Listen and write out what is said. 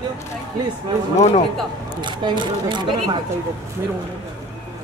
Please, please. No, no. Thank you.